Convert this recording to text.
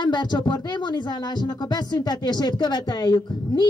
Embercsoport démonizálásának a beszüntetését követeljük.